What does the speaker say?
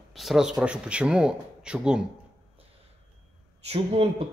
Сразу спрошу, почему чугун? Чугун.